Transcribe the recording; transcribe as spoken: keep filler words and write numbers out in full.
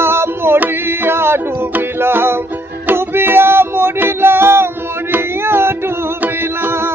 মরিয়া ডুবিলাম, ডুবিয়া মরিলাম, মরিয়া ডুবিলাম।